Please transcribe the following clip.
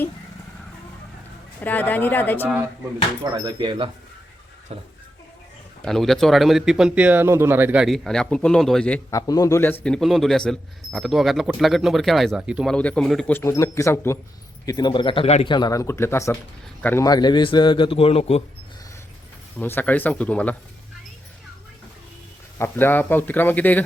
राधा आणि राधाची मम्मी सोडायचा प्यायला. चला, आणि उद्या चोराड्यामध्ये ती पण ते नोंदवणार आहेत गाडी आणि आपण पण नोंदवायचे. आपण नोंदवली असेल, त्यांनी पण नोंदवली असेल. आता दोघातला कुठला गट नंबर खेळायचा ही तुम्हाला उद्या कम्युनिटी पोस्टमध्ये नक्की सांगतो, किती नंबर गटात गाडी खेळणार आणि कुठल्या तासात, कारण मागल्या वेळेस गत घोळ नको म्हणून सकाळी सांगतो तुम्हाला. आपल्या पावती क्रमांक किती आहे का?